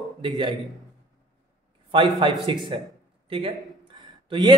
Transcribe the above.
दिख जाएगी, 556 है, ठीक है। तो ये।